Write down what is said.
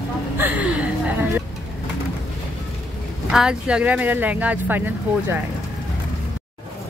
आज लग रहा है मेरा लहंगा आज फाइनल हो जाएगा।